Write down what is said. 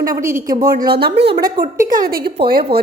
അവിടെ ഇരിക്കുമ്പോഴല്ലോ നമ്മൾ നമ്മുടെ കുട്ടിക്കാലത്തേക്ക് പോയ പോലെ.